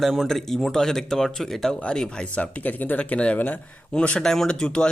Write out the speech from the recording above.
ডায়মন্ডের ইমোটো আছে দেখতে পাচ্ছ, এটাও আরে ভাই সাব, ঠিক আছে, কিন্তু এটা কেনা যাবে না। 59 ডায়মন্ডের জুতো আছে।